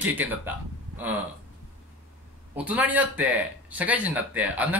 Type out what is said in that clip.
経験だった。うん。大人になって、社会人になって、あんな